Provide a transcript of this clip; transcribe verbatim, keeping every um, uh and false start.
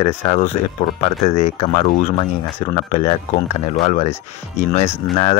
Interesados eh, por parte de Kamaru Usman en hacer una pelea con Canelo Álvarez, y no es nada.